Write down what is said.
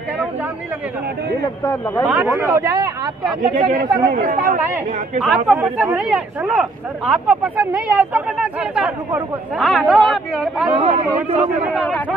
कह रहा हूँ जाम नहीं लगेगा। ये लगता है लगा बात हो जाए आपके अंदर से नेता को प्रस्ताव लाए, आपको पसंद नहीं है, सुनो, आपको पसंद नहीं आए तो करना चाहिए था। रुको रुको, हाँ।